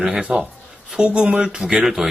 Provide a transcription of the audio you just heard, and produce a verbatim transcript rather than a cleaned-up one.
해서 소금을 두 개를 더해.